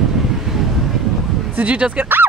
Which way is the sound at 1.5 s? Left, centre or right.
Right.